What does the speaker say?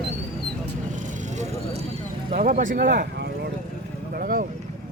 Belgaum ಪಾಸಿಂಗಳ, Belgaum.